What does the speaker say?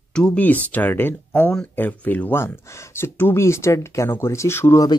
To be started on April 1. So to be started কেন করেছি? শুরু হবে।